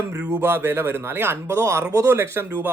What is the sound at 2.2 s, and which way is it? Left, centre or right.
Speech, right.